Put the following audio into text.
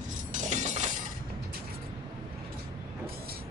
(no speech)